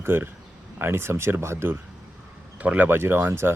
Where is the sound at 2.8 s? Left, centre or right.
Right.